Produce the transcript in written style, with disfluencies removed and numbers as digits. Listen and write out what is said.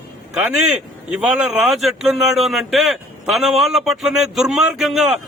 కానీ ఇవాళ రాజు ఎట్లున్నాడు అని అంటే తన వాళ్ళ పట్లనే దుర్మార్గంగా.